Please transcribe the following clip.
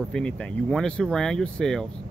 Anything. You want to surround yourselves.